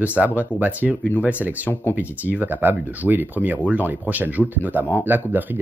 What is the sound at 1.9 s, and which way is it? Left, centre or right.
Speech, right.